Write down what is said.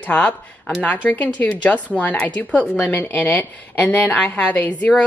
Top. I'm not drinking two, just one. I do put lemon in it. And then I have a zero